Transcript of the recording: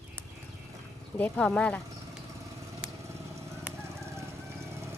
เด้พอมาล่ะ